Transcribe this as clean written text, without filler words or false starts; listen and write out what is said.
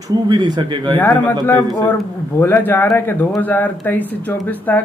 छू भी नहीं सकेगा यार। मतलब और बोला जा रहा है कि 2023 से 24 तक।